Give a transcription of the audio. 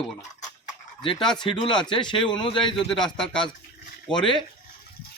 না। যেটা শিডিউল আছে সেই অনুযায়ী যদি রাস্তার কাজ করে।